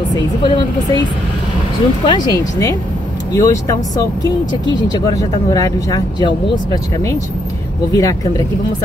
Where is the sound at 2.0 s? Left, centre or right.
Centre.